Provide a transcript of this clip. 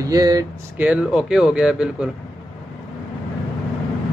ये scale okay हो गया है बिल्कुल।